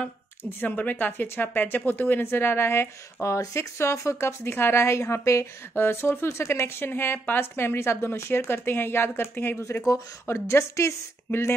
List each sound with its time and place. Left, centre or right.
0.4 s speech: left
6.2 s speech: left
6.6 s speech: left
10.2 s speech: left